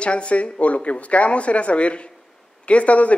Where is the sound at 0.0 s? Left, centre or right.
Left.